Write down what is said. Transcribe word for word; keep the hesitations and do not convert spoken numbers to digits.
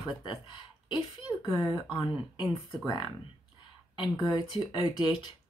With this. If you go on Instagram and go to Odette.